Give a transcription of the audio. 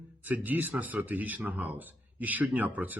Це дійсна стратегічна галузь. І щодня працівники.